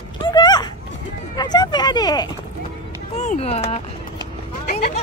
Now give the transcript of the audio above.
Enggak. Enggak capek, Adek. Enggak.